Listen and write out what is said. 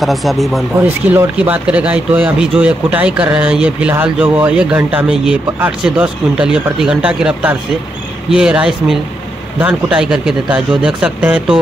तरह से अभी बन रहा है। और इसकी लोड की बात करें गाइस तो अभी जो ये कुटाई कर रहे हैं ये फिलहाल जो वो 1 घंटा में ये 8 से 10 क्विंटल ये प्रति घंटा की रफ्तार से ये राइस मिल धान कुटाई करके देता है, जो देख सकते हैं। तो।